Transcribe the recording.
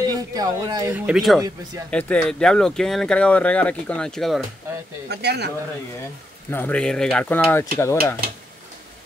Dije que ahora es un Bicho, muy especial. Diablo, ¿quién es el encargado de regar aquí con la chicadora? Paterna. Yo regué. No, hombre, regar con la chicadora.